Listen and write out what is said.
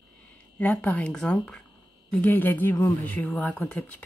Là, par exemple, le gars, il a dit, bon, bah, je vais vous raconter un petit peu.